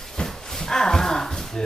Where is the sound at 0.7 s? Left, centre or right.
Centre.